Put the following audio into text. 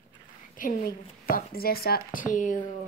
Can we bump this up to